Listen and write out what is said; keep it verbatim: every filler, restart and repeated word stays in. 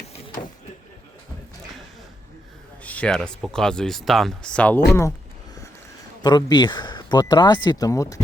Ще раз показую стан салону. Пробіг по трасі, тому.